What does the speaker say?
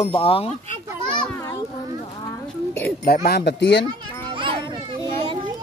ព្រះអង្គដែលបានប្រទាន។